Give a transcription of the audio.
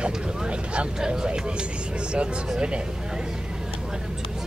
I can't tell this is so good.